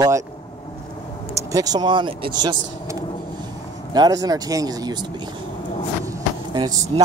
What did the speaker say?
But Pixelmon, it's just not as entertaining as it used to be. And it's